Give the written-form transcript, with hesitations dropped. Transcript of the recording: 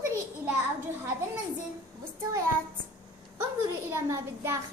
انظري إلى أوجه هذا المنزل مستويات. انظري إلى ما بالداخل.